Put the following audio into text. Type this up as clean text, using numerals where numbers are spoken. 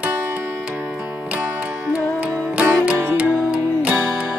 Love is knowing.